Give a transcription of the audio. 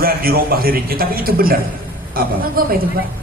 Dirubah liriknya, tapi itu benar. Apa? Lagu apa itu, Pak?